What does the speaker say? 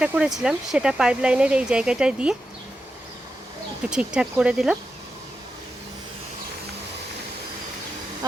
করেছিলাম সেটা পাইপ লাইনের এই জায়গাটায় দিয়ে একটু ঠিকঠাক করে দিলাম।